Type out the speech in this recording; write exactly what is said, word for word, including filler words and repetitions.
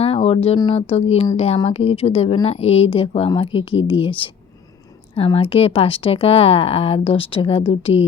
ওর জন্য তো কিনলে আমাকে কিছু দেবে না। এই দেখো আমাকে কি দিয়েছে, আমাকে পাঁচ টাকা আর দশ টাকা দুটি।